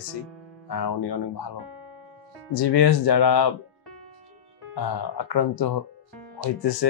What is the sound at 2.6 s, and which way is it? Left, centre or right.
Speech, left.